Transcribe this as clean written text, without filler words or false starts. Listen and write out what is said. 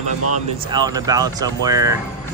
My mom is out and about somewhere.